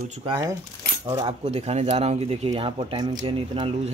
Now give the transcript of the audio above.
हो चुका है और आपको दिखाने जा रहा हूँ कि देखिए यहाँ पर टाइमिंग चेन इतना लूज।